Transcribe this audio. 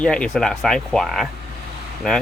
แยกอิสระซ้ายขวา นะ